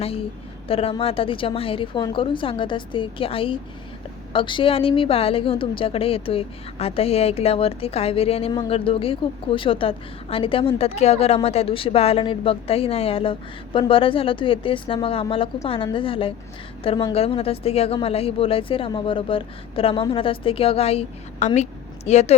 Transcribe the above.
नाही. तर रमा आता तिच्या माहेरी फोन करून सांगत असते की आई, अक्षय आणि मी बाळाला घेऊन तुमच्याकडे येतोय. आता हे ऐकल्यावरती कावेरी आणि मंगल दोघेही खूप खुश होतात आणि त्या म्हणतात की अगं रमा, त्या दिवशी बाळाला नीट बघताही नाही आलं, पण बरं झालं तू येतेस ना, मग आम्हाला खूप आनंद झाला आहे. तर मंगल म्हणत असते की अगं मलाही बोलायचं आहे रमाबरोबर. तर रमा म्हणत असते की अगं आई, आम्ही येतोय.